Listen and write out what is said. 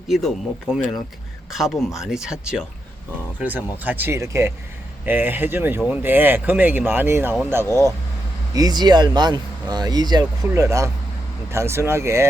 이도 뭐 보면은 카본 많이 찼죠. 그래서 뭐 같이 이렇게 해주면 좋은데 금액이 많이 나온다고 EGR만 EGR 쿨러랑 단순하게.